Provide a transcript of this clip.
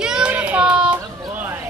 Beautiful. Good boy.